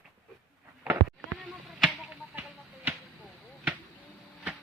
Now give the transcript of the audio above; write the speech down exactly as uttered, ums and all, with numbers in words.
Wala naman problema kung matagal matuyo yung buko. Yung